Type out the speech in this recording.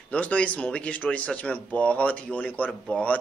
दोस्तों इस मूवी की स्टोरी सच में बहुत यूनिक और बहुत